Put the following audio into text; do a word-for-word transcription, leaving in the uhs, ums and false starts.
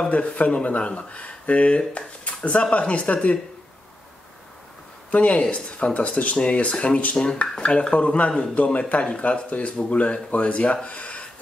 Fenomenalna. Zapach niestety no nie jest fantastyczny, jest chemiczny, ale w porównaniu do Metallica to jest w ogóle poezja.